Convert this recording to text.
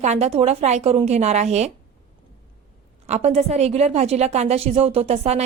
कांदा थोडा फ्राय करून घेणार आहे. आपण जसा रेग्युलर भाजीला कांदा शिजवतो तसा नाही.